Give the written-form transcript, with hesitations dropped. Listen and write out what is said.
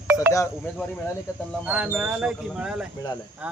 सध्या उमेदवारी मिळाली का त्यांना? मिळालाय की, मिळालाय. मिळालंय.